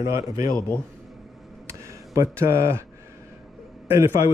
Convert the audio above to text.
Not available. But and if I